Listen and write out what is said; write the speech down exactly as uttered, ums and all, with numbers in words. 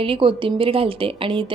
कोथिंबीर घालते आणि इथे.